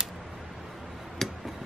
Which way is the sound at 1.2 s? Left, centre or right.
Centre.